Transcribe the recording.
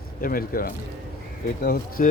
American. এটা হচ্ছে।